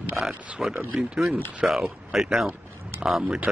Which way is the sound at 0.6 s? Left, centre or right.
Centre.